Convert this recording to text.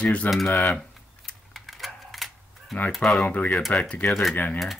Use them. Now I probably won't be able to get it back together again here.